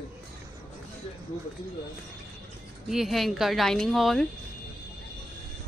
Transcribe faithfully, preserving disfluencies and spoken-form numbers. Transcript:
ये है इनका डाइनिंग हॉल।